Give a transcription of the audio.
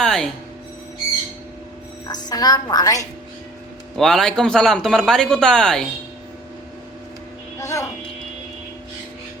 আসসালামু আলাইকুম। ওয়ালাইকুম সালাম। তোমার বাড়ি কোথায়?